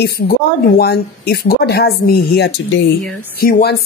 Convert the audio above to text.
If God has me here today, he wants.